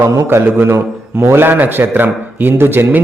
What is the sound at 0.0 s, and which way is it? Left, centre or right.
A man's voice, right.